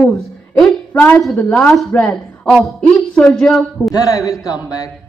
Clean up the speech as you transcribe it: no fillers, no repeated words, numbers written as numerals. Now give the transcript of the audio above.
Moves. It flies with the last breath of each soldier who. There I will come back.